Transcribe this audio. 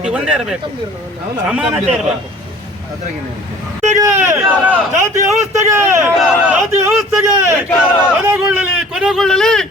ಒಂದೇ ಇರಬೇಕು, ಸಮಾನತೆ ಇರಬೇಕು. ಜಾತಿ ವ್ಯವಸ್ಥೆಗೆ, ಜಾತಿ ವ್ಯವಸ್ಥೆಗೆ ಕೊನೆಗೊಳ್ಳಲಿ, ಕೊನೆಗೊಳ್ಳಲಿ.